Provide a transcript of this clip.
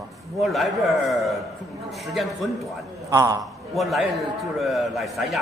我来这儿时间很短。我来就是来三亚。